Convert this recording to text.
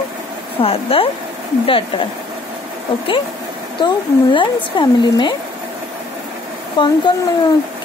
Father, daughter. Okay, तो मुलन्स family में कौन कौन?